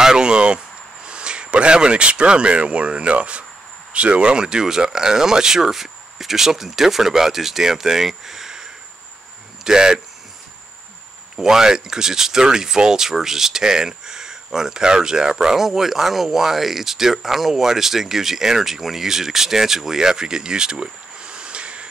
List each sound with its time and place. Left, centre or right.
0.0 s a sound: centre
1.0 s speech: centre
9.7 s speech: centre
11.3 s speech: centre